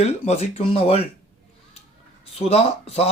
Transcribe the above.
വസിക്കുന്നവൾ. സുത.